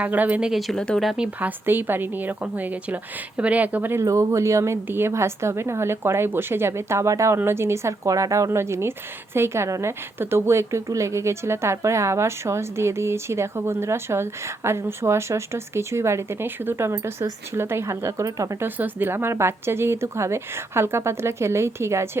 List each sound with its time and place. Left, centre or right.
0.0 s a woman's voice: right
0.8 s speech: centre
1.4 s a woman's voice: right
4.0 s speech: right
4.9 s speech: right
7.3 s speech: right
10.2 s speech: right
18.3 s speech: right
18.6 s speech: right